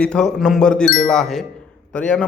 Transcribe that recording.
इथं नंबर दिलेला आहे, तर या.